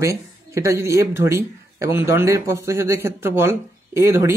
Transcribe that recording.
সেটা যদি এফ ধরি এবং দণ্ডের প্রস্থচ্ছেদের ক্ষেত্রফল এ ধরি।